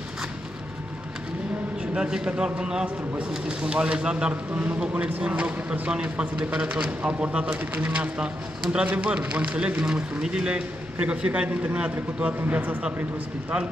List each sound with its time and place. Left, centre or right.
1.8 s a man's voice: centre
4.3 s a man's voice: right
7.7 s a man's voice: right
12.4 s a man's voice: right